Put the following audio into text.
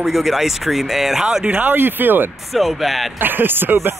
We go get ice cream, and how, dude, how are you feeling? So bad. So bad.